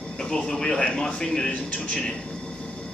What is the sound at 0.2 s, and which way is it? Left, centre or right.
Speech, centre.